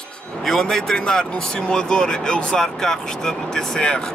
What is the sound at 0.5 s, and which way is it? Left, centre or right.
A man's voice, centre.